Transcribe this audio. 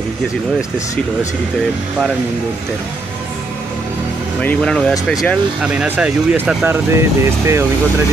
2019, este es Siloé City TV para el mundo entero. No hay ninguna novedad especial. Amenaza de lluvia esta tarde de este domingo 3 de